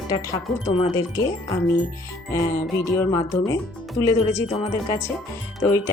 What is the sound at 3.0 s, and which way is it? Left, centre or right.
Speech, centre.